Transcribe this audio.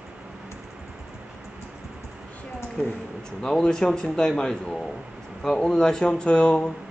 시험. 오케이, 그렇죠. 나 오늘 시험 친다 이 말이죠. 그러니까 오늘 나 시험 쳐요.